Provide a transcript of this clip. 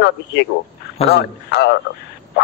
नदेखिएको र।